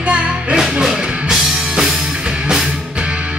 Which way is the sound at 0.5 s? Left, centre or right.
Centre.